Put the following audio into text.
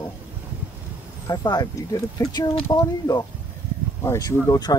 High five, you did a picture of a bald eagle. All right, should we go try